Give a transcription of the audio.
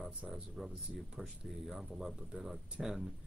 Size. I'd rather see you push the envelope a bit on 10.